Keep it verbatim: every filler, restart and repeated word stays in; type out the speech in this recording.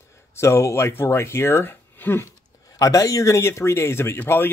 So, like, for right here, hmm, I bet you're gonna get three days of it. You're probably